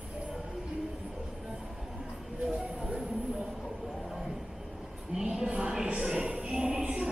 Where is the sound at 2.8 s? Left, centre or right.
Centre.